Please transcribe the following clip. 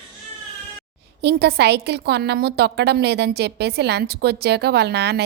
ఇంకా సైకిల్ కొన్నాము, తొక్కడం లేదని చెప్పేసి లంచ్కి వచ్చాక వాళ్ళ నాన్న.